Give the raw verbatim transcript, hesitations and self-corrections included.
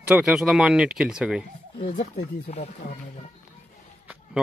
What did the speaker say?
चौथ्यानं सुद्धा मान नीट केली सगळी. हे जगतंय ती सुद्धा, काय होत नाही त्याला.